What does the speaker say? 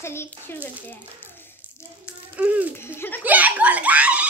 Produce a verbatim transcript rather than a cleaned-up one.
चलिए शुरू करते हैं। ये खुल गई।